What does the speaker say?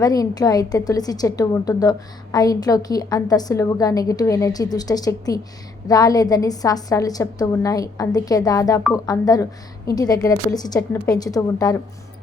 ఎవరి ఇంట్లో అయితే తులసి చెట్టు ఉంటుందో ఆ ఇంట్లోకి అంత సులువుగా నెగిటివ్ ఎనర్జీ, దుష్టశక్తి రాలేదని శాస్త్రాలు చెప్తూ ఉన్నాయి. అందుకే దాదాపు అందరూ ఇంటి దగ్గర తులసి చెట్టును పెంచుతూ ఉంటారు.